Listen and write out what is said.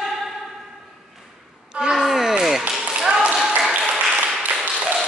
Yay!